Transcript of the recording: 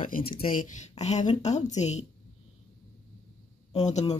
And today I have an update on the